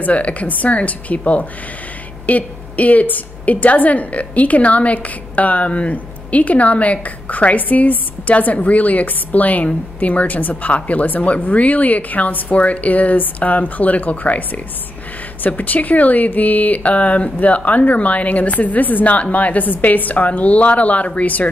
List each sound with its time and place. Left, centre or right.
0.0 s a woman's voice: left